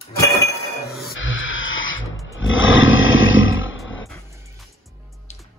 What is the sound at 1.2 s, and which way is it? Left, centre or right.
Wild animals, left.